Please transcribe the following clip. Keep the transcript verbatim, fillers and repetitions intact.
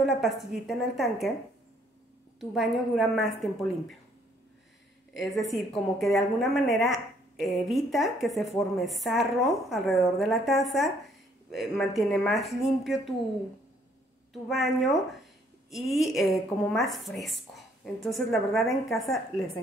La pastillita en el tanque, tu baño dura más tiempo limpio. Es decir, como que de alguna manera evita que se forme sarro alrededor de la taza, eh, mantiene más limpio tu, tu baño y eh, como más fresco. Entonces, la verdad, en casa les